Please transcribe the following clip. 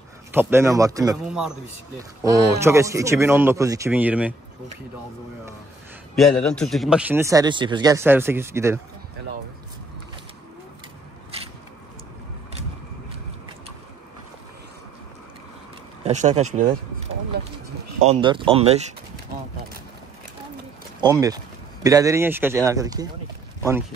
Toplayamam, vaktim yok. Benim vardı bisiklet. Oo, çok eski, 2019 2020. Çok iyiydi abi o ya. Bir yerlerden tuttuk. Bak şimdi servis yapıyoruz. Gel servise gidelim. Gel abi. Yaşlar kaç birader? 14. 14, 15, 11. Biraderin yaşı kaç en arkadaki? 12. 12.